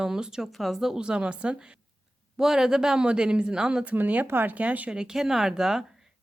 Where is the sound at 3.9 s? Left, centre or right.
Right.